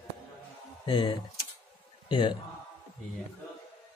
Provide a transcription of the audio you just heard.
Iya. Iya. Iya.